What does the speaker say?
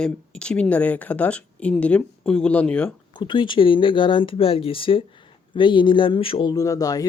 2000 liraya kadar indirim uygulanıyor. Kutu içeriğinde garanti belgesi ve yenilenmiş olduğuna dair.